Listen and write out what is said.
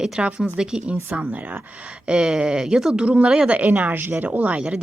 Etrafınızdaki insanlara ya da durumlara ya da enerjilere, olaylara.